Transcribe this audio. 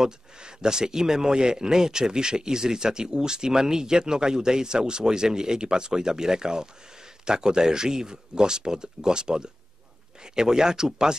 Da se ime moje neće više izricati ustima ni jednoga Judejca u svoj zemlji Egipatskoj da bi rekao, tako da je živ Gospod, Gospod. Evo ja ću paziti.